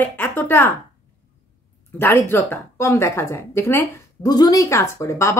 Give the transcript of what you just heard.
এতটা দারিদ্রতা কম দেখা যায়, যেখানে দুজনেই কাজ করে, বাবা।